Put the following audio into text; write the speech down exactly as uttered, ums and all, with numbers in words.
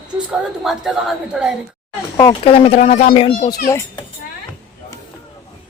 Choose करतो, तुम्हाला तिथे जाणार भेटतो डायरेक्ट. ओके, तर मित्रांनो, आता आम्ही येऊन पोहोचलोय.